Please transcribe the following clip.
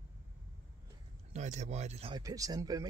No idea why I did high pitch then, but it makes